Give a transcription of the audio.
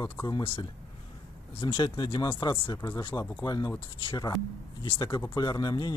Короткую мысль. Замечательная демонстрация произошла буквально вот вчера. Есть такое популярное мнение.